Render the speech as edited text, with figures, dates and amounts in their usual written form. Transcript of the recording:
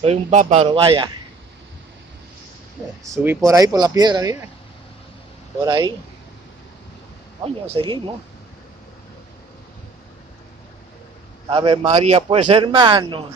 Soy un bárbaro, vaya. Subí por ahí, por la piedra, mira. Por ahí. Coño, seguimos. Ave María, pues, hermano.